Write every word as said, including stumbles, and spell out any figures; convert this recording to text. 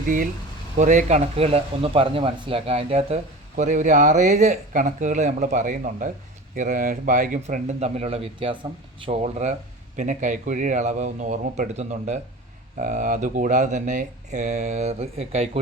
രീതിയിൽ കുറേ കണക്കുകൾ ഒന്ന് പറഞ്ഞ് മനസ്സിലാക്കാം. അതിന്റെ അകത്ത് കുറേ ഒരു ആറേഴ് കണക്കുകൾ നമ്മൾ പറയുന്നുണ്ട്. ബാക്കും ഫ്രണ്ടും തമ്മിലുള്ള വ്യത്യാസം, ഷോൾഡർ, പിന്നെ കൈക്കുഴിയുടെ അളവ് ഒന്ന് ഓർമ്മപ്പെടുത്തുന്നുണ്ട്. അതുകൂടാതെ തന്നെ കൈക്കുഴി.